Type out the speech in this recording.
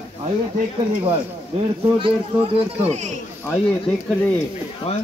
आइए देख कर एक बार, 150 150 150। आइए देख कर जाइए।